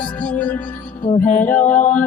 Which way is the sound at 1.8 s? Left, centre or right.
Left.